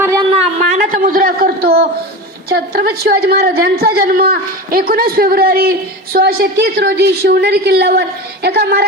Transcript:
महाराजांना मानाचा मुजरा करतो. छत्रपती शिवाजी महाराज यांचा जन्म 19 फेब्रुवारी 1630 रोजी शिवनेरी किल्ल्यावर एका मराठा.